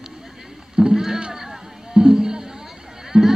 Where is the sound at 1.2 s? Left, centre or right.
Centre.